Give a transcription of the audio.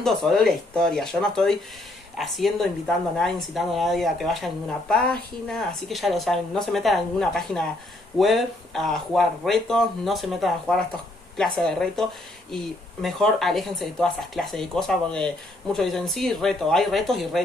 Solo la historia. Yo no estoy haciendo, invitando a nadie, incitando a nadie a que vaya a ninguna página, así que ya lo saben, no se metan a ninguna página web a jugar retos, no se metan a jugar a estas clases de retos y mejor aléjense de todas esas clases de cosas, porque muchos dicen, sí, reto, hay retos y retos.